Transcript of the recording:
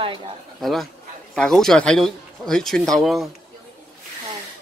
係㗎。係啦，但係佢好似係睇到佢穿透咯。係。